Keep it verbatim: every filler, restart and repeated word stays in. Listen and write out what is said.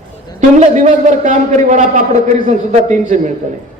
तुमले दिवसभर काम करी, वडा पापड करी सुद्धा तीनशे मिळतले.